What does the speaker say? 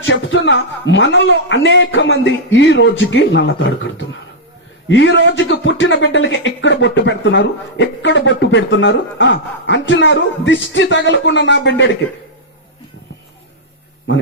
చెప్తున్నా, మనలో అనేక మంది ఈ రోజుకి నల్లతాడు కడుతున్నారు. ఈ రోజుకి పుట్టిన బిడ్డలకి ఎక్కడ బొట్టు పెడుతున్నారు, ఎక్కడ బొట్టు పెడుతున్నారు అంటున్నారు, దిష్టి తగలకుండా నా బిడ్డడికి. మనం.